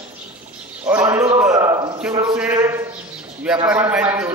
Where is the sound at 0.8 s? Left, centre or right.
Centre.